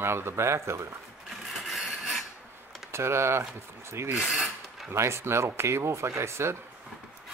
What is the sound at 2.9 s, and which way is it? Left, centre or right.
Speech, right.